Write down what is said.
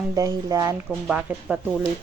Ang dahilan kung bakit patuloy.